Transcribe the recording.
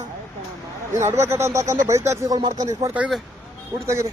ನೀನು ಅಡ್ವೊಕೇಟ್ ಅಂತ ಹಾಕೊಂಡು ಬೈಕ್ ಟ್ಯಾಕ್ಸಿಗಳು ಮಾಡ್ಕೊಂಡು ಇಷ್ಟು ಮಾಡಿ ತೆಗೀರಿ, ಊಟ ತೆಗೀರಿ.